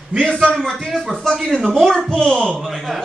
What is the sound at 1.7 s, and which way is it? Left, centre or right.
Speech, centre.